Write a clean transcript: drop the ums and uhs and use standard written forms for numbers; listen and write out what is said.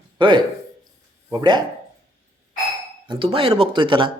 होय बाबड्या, आणि तू बाहेर बघतोय त्याला.